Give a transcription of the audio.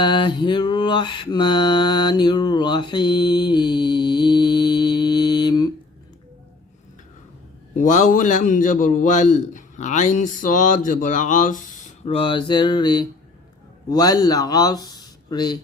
রহমানির রহিম। ওয়াও লাম জবর ওয়াল, আইন সাদ জবর আস, রা জের রি, ওয়াল আসর।